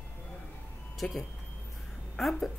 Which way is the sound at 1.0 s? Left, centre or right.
Left.